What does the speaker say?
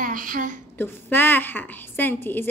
تفاحة. أحسنتي. إذا.